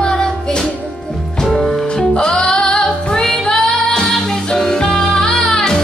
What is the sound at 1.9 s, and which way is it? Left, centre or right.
Music, centre.